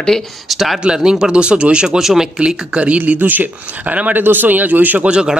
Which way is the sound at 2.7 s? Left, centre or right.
Right.